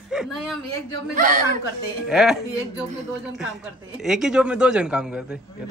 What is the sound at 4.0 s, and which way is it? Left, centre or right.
Speech, centre.